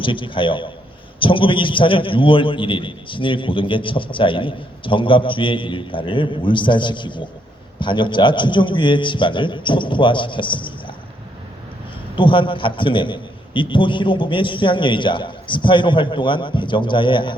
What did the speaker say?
조직하여 1924년 6월 1일 친일 고등계 첩자인 정갑주의 일가를 몰살시키고 반역자 최종규의 집안을 초토화시켰습니다. 또한 같은 해 이토 히로부미의 수양녀이자 스파이로 활동한 배정자의